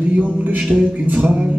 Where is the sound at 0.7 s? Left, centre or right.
Right.